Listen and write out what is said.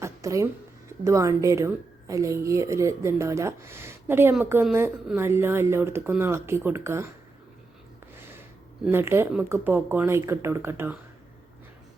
അത്രയും ഇത് വേണ്ടി വരും, അല്ലെങ്കിൽ ഒരു ഇതുണ്ടാവില്ല. എന്നിട്ട് നമുക്കൊന്ന് നല്ല എല്ലായിടത്തേക്കും ഒന്ന് ഇളക്കി കൊടുക്കുക. എന്നിട്ട് നമുക്ക് പോപ്കോൺ അതിലേക്ക് ഇട്ട് കൊടുക്കാം കേട്ടോ.